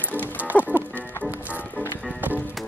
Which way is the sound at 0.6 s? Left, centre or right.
Right.